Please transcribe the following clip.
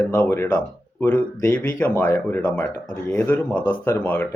എന്ന ഒരിടം ഒരു ദൈവികമായ ഒരിടമായിട്ട്, അത് ഏതൊരു മതസ്ഥരുമാകട്ടെ.